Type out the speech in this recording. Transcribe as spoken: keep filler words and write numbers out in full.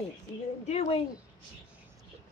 See what I'm doing.